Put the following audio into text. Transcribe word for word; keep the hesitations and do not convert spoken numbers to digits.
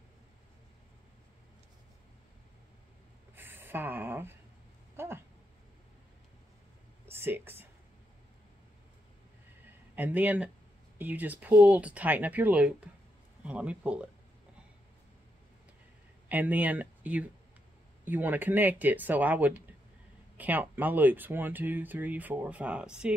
five, ah, six. And then you just pull to tighten up your loop. Oh, let me pull it. And then you, you want to connect it. So I would count my loops. One, two, three, four, five, six.